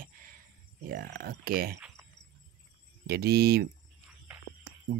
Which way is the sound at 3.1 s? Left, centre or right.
Right.